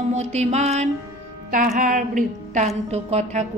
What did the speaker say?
মতিমান, তাহার বৃত্তান্ত কথা।